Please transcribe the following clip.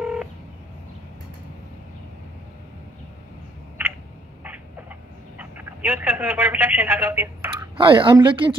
U.S. Customs and Border Protection, how can I help you? Hi, I'm looking to